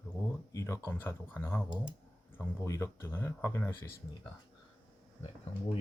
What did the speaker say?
그리고 이력 검사도 가능하고 경보 이력 등을 확인할 수 있습니다. 네, 경보.